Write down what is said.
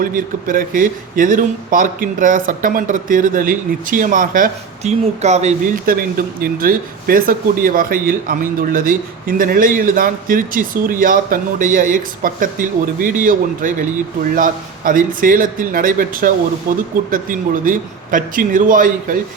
தோல்விற்கு பிறகு எதிரும் பார்க்கின்ற சட்டமன்ற தேர்தலில் நிச்சயமாக திமுகவை வீழ்த்த வேண்டும் என்று பேசக்கூடிய வகையில் அமைந்துள்ளது. இந்த நிலையில்தான் திருச்சி சூர்யா தன்னுடைய எக்ஸ் பக்கத்தில் ஒரு வீடியோ ஒன்றை வெளியிட்டுள்ளார். அதில் சேலத்தில் நடைபெற்ற ஒரு பொதுக்கூட்டத்தின் பொழுது கட்சி நிர்வாகிகள்